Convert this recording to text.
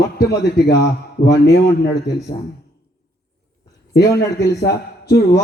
మొట్టమొదటిగా వాడిని ఏమంటున్నాడు తెలుసా? ఏమన్నాడు తెలుసా? చూడు.